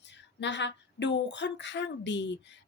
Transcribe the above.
นะคะ ดูค่อนข้างดี